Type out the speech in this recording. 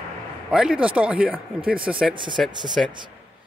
Og alt det, der står her, jamen det er så sandt, så sandt, så sandt.